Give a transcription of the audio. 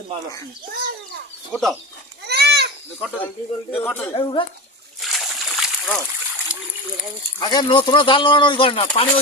ওটা আগে তোমরা জাল নড়ানড়ি করে না, পানি।